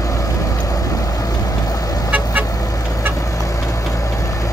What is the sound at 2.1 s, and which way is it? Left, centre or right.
Vehicle, right.